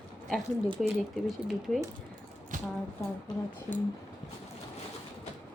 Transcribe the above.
এখন দুটোই দেখতে পেয়েছি, দুটোই। আর তারপর আছে।